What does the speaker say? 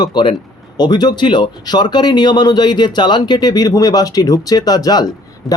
করেন। অভিযোগ ছিল, সরকারি নিয়মানুযায়ী যে চালান কেটে বীরভূমে বাসটি ঢুকছে তা জাল।